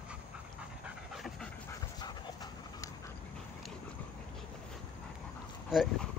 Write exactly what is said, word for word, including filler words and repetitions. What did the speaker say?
Hey.